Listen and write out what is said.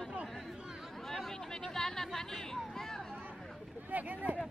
बीच में निकालना।